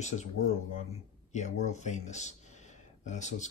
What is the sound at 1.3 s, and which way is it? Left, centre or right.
Speech, left.